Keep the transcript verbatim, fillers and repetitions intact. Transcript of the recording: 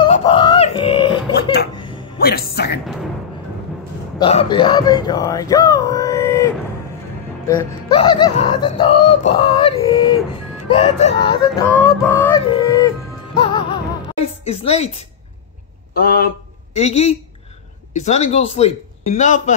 Nobody! What the? Wait a second. Happy, happy, joy, joy. I has nobody. It has nobody. It's, it's late. Um, Iggy, it's time to go sleep. Enough.